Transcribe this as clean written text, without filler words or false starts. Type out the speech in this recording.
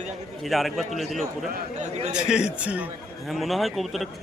এই যে আরেকবার তুলে দিল উপরে। হ্যাঁ, মনে হয় কবুতরের।